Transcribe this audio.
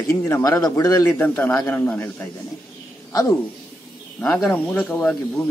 ಹಿಂದಿನ ಮರದ ಬುಡದಲ್ಲಿದ್ದಂಥ ನಾಗನನ್ನು ನಾನು ಹೇಳ್ತಾ ಇದ್ದೇನೆ. ಅದು ನಾಗನ ಮೂಲಕವಾಗಿ ಭೂಮಿ.